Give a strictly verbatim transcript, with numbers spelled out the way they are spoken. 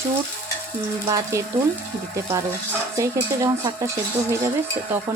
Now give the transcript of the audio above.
বা তেঁতুল দিতে পারো। সেই ক্ষেত্রে যখন শাকটা সেদ্ধ হয়ে যাবে তখন।